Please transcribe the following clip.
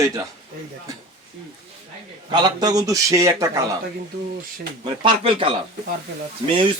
এটা এই দেখেন। কালারটা কিন্তু সেই একটা কালার, এটা কিন্তু সেই মানে purple colour. Purple আছে। মেয়ে।